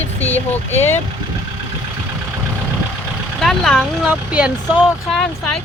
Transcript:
46F ด้านหลังเราเปลี่ยนโซ่ข้างซ้าย